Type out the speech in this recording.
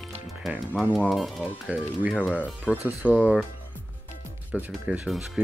Okay, manual. Okay, we have a processor, specification, screen.